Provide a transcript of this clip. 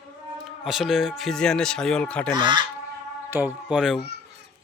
আসলে ফিজিয়ানে সাইওয়াল খাটে না, তারপরেও।